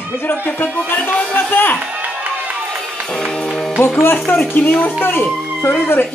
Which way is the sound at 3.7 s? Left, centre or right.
Left.